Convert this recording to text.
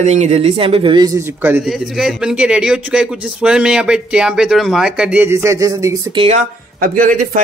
देंगे जल्दी से, यहाँ पे फेविक्विक से चिपका देते हैं। गाइस बन के रेडी हो चुका है। कुछ इस पर मैंने यहाँ पे थोड़ा मार्क कर दिया जिससे अच्छे से दिख सकेगा। अब क्या कहते हैं।